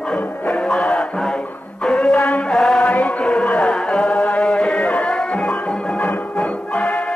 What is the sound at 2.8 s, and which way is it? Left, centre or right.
Music, left.